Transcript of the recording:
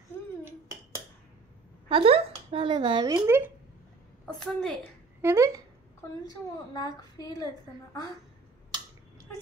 అదే రాలేదా? అవింది? వస్తుంది. ఏది? కొంచెం నాకు ఫీల్ అవుతున్నా.